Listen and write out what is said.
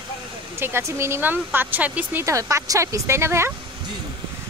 ঠিক আছে, minimum 5-6 piece নিতে হবে, 5-6 পিস, তাই না ভাইয়া? জি।